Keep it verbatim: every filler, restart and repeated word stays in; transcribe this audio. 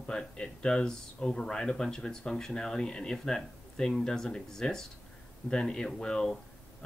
But it does override a bunch of its functionality, and if that thing doesn't exist, then it will.